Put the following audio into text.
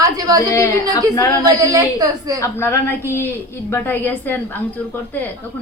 আজে বাজে বিভিন্ন কিছু মোবাইলে লিখতেছে। আপনারা নাকি ইটভাটায় গেছেন ভাঙচুর করতে। তখন।